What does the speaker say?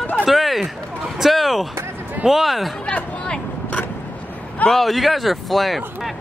3, 2, 1. Bro, you guys are flame.